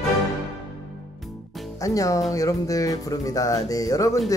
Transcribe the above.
안녕 여러분들, 부릅니다. 네, 여러분들.